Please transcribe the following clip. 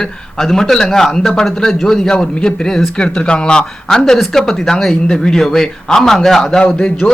அது மட்டும் இல்லைங்க, அந்த படத்துல ஜோதிகா ஒரு மிகப்பெரிய ரிஸ்க் எடுத்திருக்காங்களாம். அந்த ரிஸ்கை பத்தி தாங்க இந்த வீடியோவே. ஆமாங்க, அதாவது.